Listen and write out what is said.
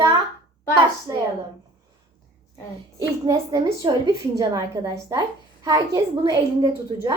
Başlayalım. Evet. İlk nesnemiz şöyle bir fincan arkadaşlar. Herkes bunu elinde tutacak.